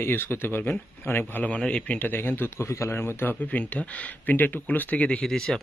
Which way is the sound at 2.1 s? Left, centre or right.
Left.